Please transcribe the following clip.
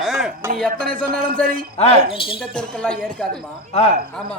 நீ எத்தனை சொன்னாலும் சரி, என் சிந்தத்திற்கெல்லாம் ஏற்காதுமா. ஆமா.